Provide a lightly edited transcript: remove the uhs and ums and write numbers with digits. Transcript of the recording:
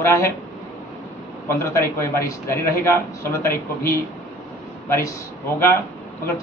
रहा है। 15 तारीख को ये बारिश जारी रहेगा, 16 तारीख को भी बारिश होगा, मगर।